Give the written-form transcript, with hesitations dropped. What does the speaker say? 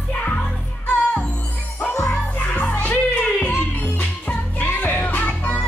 Feel it.